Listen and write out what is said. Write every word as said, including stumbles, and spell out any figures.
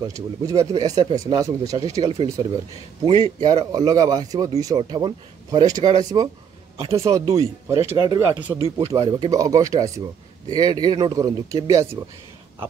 Constable ବୁଝିପାରୁଥିବେ S F S ନାଁ ଶୁଣିଥିବେ statistical field surveyor ପୁଣି ୟାର ଅଲଗା ଆସିବ ଦୁଇଶହ ଅଠାବନ ଫରେଷ୍ଟ ଗାର୍ଡ଼ ଆସିବ ଆଠଶହ ଦୁଇ ଫରେଷ୍ଟ ଗାର୍ଡ଼ରେ ବି ଆଠଶହ ଦୁଇ ପୋଷ୍ଟ ବାହାରିବ କେବେ ଅଗଷ୍ଟରେ ଆସିବ ଏଇଟା ନୋଟ୍ କରନ୍ତୁ କେବେ ଆସିବ।